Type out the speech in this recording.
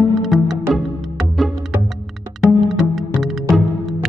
(no speech)